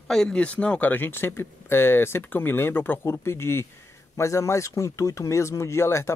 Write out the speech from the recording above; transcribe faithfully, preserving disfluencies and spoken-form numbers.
Aí ele disse, não, cara, a gente sempre, é, sempre que eu me lembro eu procuro pedir, mas é mais com o intuito mesmo de alertar.